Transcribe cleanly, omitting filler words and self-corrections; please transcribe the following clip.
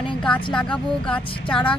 মানে গাছ লাগাবো, গাছ চারা।